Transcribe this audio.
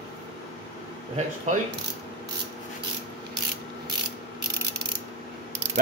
The head's tight.